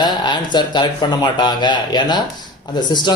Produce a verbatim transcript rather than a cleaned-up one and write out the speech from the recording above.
Answer correct பண்ண மாட்டாங்க. ஏன்னா அந்த சிஸ்டம்.